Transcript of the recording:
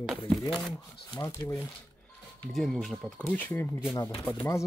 Проверяем, осматриваем. Где нужно, подкручиваем, где надо, подмазываем.